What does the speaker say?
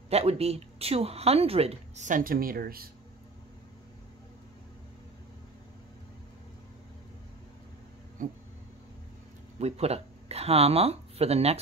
That would be 200 centimeters. We put a comma for the next